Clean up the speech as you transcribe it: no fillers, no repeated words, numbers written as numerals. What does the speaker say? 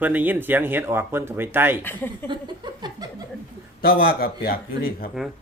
พิ่นได้ยินเสียงเห็ดออกเพิ่นก็ไปไต่ แต่ว่าก็แปลกอยู่นี่ครับ ฮะ